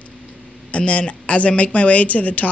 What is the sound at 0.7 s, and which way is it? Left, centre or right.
A man's voice, left.